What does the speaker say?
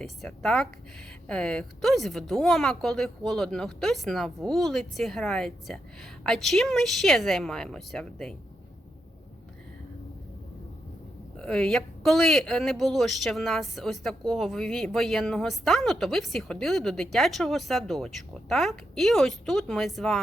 Так? Хтось вдома, коли холодно, хтось на вулиці грається. А чим ми ще займаємося вдень? Як коли не було ще в нас ось такого воєнного стану, то ви всі ходили до дитячого садочку. Так? І ось тут ми з вами.